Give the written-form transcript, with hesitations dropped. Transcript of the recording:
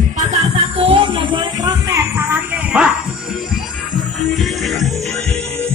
Pasal 1 nggak boleh protes syaratnya ya. Pak.